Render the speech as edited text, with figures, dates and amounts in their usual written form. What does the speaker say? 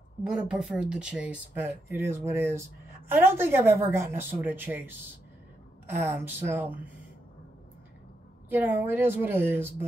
Would have preferred the chase, but it is what it is. I don't think I've ever gotten a soda chase. So, you know, it is what it is.